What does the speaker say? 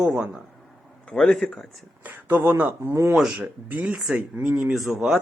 Кваліфікація, то вона може біль цей мінімізувати.